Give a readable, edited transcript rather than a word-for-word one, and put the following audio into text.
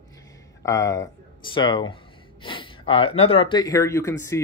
Another update here, you can see